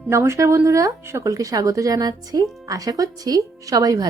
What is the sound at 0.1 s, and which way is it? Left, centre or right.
Speech, right.